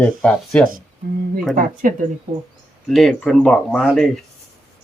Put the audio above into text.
เลขปราบเซียน นี่ปราบเซียนตัวนี้ปู เลขเพิ่นบอกมาเลย